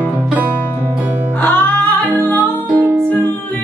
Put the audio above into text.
I long to